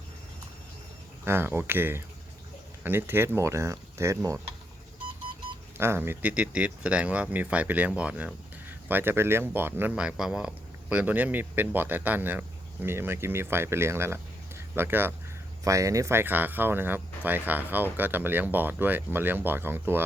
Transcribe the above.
โอเค อันนี้ test mode นะฮะ test mode มีติดติดติดแสดงว่ามีไฟไปเลี้ยงบอร์ดนะครับ ไฟจะไปเลี้ยงบอร์ดนั่นหมายความว่าปืนตัวนี้มีเป็นบอร์ดไททันนะครับมีเมื่อกี้มีไฟไปเลี้ยงแล้วล่ะ แล้วก็ไฟอันนี้ไฟขาเข้านะครับ ไฟขาเข้าก็จะมาเลี้ยงบอร์ดด้วย มาเลี้ยงบอร์ดของตัว